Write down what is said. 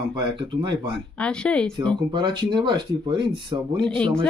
Lampa aia, că tu n-ai bani. Așa este. Ți l-a cumpărat cineva, știi, părinți sau bunici sau mai.